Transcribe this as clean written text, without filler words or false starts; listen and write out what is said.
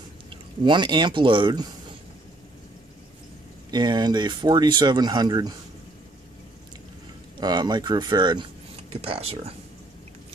1 amp load and a 4700 microfarad capacitor.